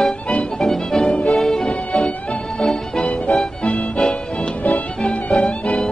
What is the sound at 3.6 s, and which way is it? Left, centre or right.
Music, left.